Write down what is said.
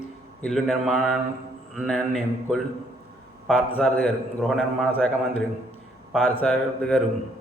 ఇల్లు నిర్మాణాన్ని పార్థసారథి గారు, గృహ నిర్మాణ శాఖ మంత్రి పార్థసారథి గారు.